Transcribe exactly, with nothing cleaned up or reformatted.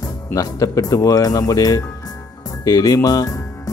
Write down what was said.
നഷ്ടപ്പെട്ടു പോയ നമ്മുടെ എളിമ.